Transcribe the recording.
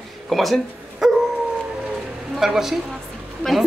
¿Cómo hacen? ¿Algo así? ¿No?